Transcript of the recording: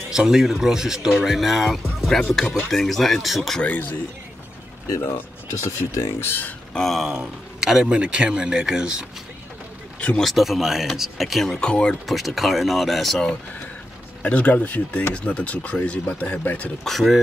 So I'm leaving the grocery store right now. Grabbed a couple of things, nothing too crazy. You know, just a few things. I didn't bring the camera in there because too much stuff in my hands. I can't record, push the cart and all that. So I just grabbed a few things, nothing too crazy. About to head back to the crib.